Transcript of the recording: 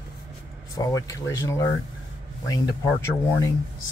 Forward collision alert, lane departure warning,